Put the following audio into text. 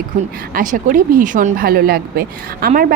দেখুন, আশা করি ভীষণ ভালো লাগবে। আমার।